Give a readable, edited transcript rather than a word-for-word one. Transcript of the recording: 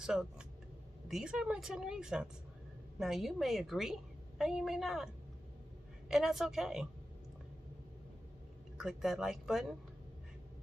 So these are my 10 reasons. Now you may agree and you may not, and that's okay. Click that like button.